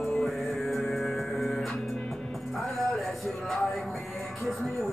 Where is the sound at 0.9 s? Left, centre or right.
Centre.